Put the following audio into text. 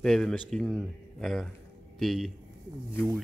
Bag ved maskinen er det hjul.